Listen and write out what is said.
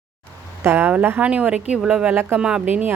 தலகாணி உரைக்கு இவ்வளோ விளக்கமா அப்படின்னு.